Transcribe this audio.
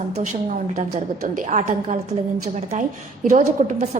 సంతోషంగా ఉండటం జరుగుతుంది. ఆటంకాలు తొలగించబడతాయి. ఈరోజు కుటుంబ